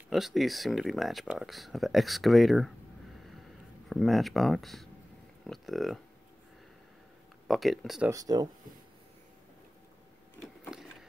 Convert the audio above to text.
Most of these seem to be Matchbox. I have an excavator from Matchbox with the bucket and stuff still.